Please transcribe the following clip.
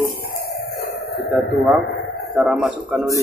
Kita tuang cara masuk kanuli.